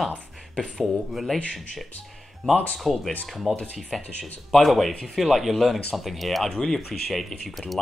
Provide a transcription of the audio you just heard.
Before relationships. Marx called this commodity fetishism. By the way, if you feel like you're learning something here, I'd really appreciate if you could